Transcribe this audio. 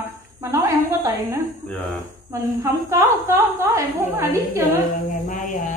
Mà nói em không có tiền nữa. Dạ. Mình không có em cũng không có ai biết chứ. Ngày mai.